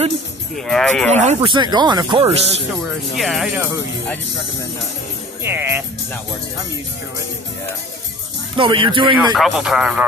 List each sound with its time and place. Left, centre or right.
0.7 s speech: centre
1.1 s speech: right
2.7 s speech: centre
5.4 s speech: centre
8.5 s speech: right
9.3 s speech: centre